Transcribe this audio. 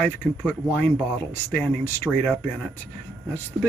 Can put wine bottles standing straight up in it. That's the